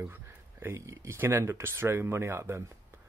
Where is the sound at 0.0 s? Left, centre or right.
Right.